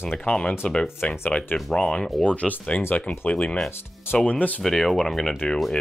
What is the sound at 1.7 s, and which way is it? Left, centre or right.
Speech, centre.